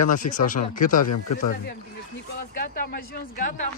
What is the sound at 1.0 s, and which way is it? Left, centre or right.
Speech, left.